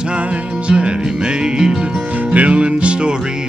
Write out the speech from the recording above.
Times that he made, telling stories.